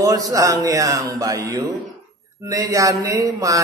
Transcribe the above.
Sang Hyang Bayu, né jani.